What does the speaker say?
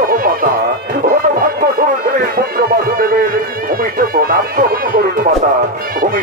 মাতা, হতভাগ্য সুরসেনের পুত্র বাসুদেবের ভূমিষ্ঠ প্রণাম গ্রহণ করুন মাতা। ভূমি।